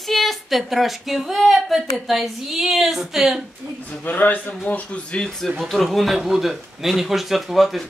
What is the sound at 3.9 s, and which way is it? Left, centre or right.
Speech, left.